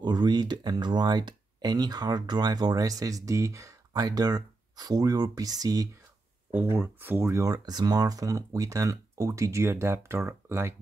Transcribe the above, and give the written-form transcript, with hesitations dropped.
read and write any hard drive or SSD, either for your PC or for your smartphone with an OTG adapter like